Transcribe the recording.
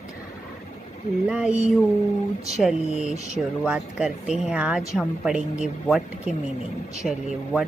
लाई हूँ। चलिए शुरुआत करते हैं। आज हम पढ़ेंगे व्हाट के मीनिंग। चलिए व्हाट।